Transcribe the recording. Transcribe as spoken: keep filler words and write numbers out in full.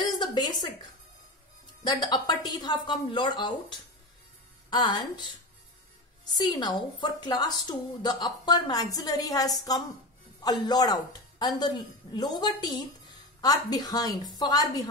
This is the basic, that the upper teeth have come lot out. And see now for class two, the upper maxillary has come a lot out and the lower teeth are behind, far behind.